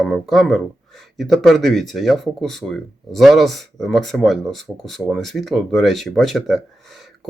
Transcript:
В камеру. І тепер дивіться, я фокусую. Зараз максимально сфокусоване світло. До речі, бачите,